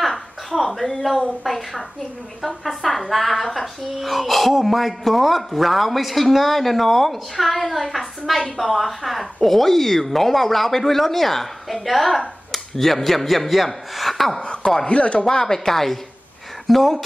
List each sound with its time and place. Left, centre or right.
0.0 s a sound: centre
1.4 s a woman's voice: centre
14.9 s chopping: left
15.2 s a woman's voice: centre
16.6 s speech: centre